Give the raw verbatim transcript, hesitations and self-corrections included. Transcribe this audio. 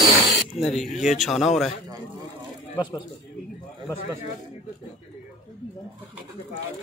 नहीं, ये छाना हो रहा है। बस बस बस बस बस।